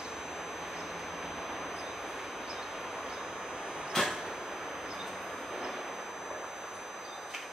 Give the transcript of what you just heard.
(no speech)